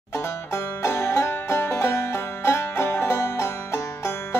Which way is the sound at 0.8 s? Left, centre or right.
Left.